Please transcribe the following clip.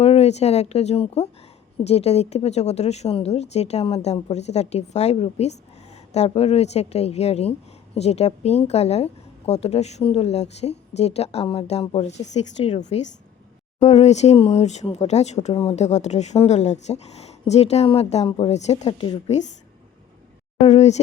রয়েছে আর একটা ঝুমকো, যেটা দেখতে পাচ্ছ কতটা সুন্দর, যেটা আমার দাম পড়েছে 35 রুপিস। তারপর রয়েছে একটা ইয়াররিং, যেটা পিঙ্ক কালার, কতটা সুন্দর লাগছে, যেটা আমার দাম পড়েছে 60 রুপিস। তারপর রয়েছে এই ময়ূর ঝুমকোটা, ছোটোর মধ্যে কতটা সুন্দর লাগছে, যেটা আমার দাম পড়েছে 30 রুপিস। রয়েছে।